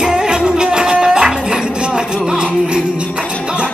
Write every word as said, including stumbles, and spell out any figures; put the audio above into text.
अंगे।